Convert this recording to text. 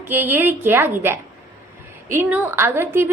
ಏರಿಕೆಯಾಗಿದೆ. ಇನ್ನು ಅಗತ್ಯ.